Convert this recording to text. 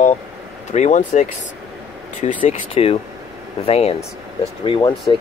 316-262-VANS. That's 316.